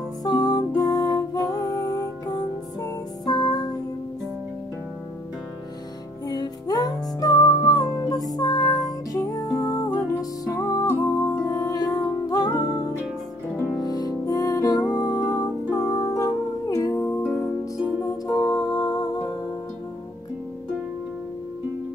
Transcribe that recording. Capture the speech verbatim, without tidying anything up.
On their vacancy signs. If there's no one beside you when your soul embarks, then I'll follow you into the dark.